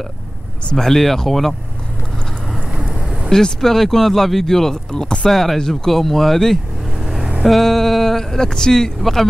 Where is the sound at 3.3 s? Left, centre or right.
Centre.